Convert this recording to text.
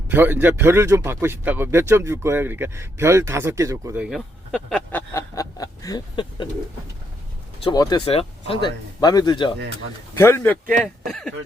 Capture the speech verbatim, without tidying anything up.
별, 이제 별을 좀 받고 싶다고 몇 점 줄 거예요? 그러니까 별 다섯 개 줬거든요. 좀 어땠어요? 상당히 아, 예. 마음에 들죠? 네, 만족. 별 몇 개? 별.